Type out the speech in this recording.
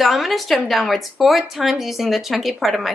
So I'm going to strum downwards 4 times using the chunky part of my